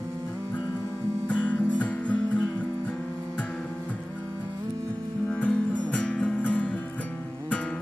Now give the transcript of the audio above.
(no speech)